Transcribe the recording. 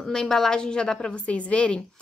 Na embalagem já dá pra vocês verem.